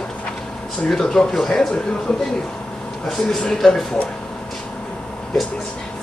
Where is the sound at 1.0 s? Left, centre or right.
Centre.